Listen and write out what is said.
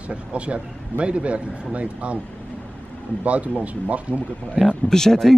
Zeg, als jij medewerking verleent aan een buitenlandse macht, noem ik het maar even. Ja, bezetting.